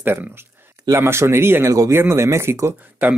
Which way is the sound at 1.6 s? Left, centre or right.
Right.